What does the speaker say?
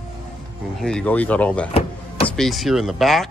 And here you go, you got all the space here in the back.